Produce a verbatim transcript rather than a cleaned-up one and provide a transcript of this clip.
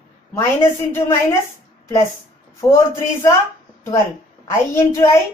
Minus into minus plus. Four threes are twelve. I into I.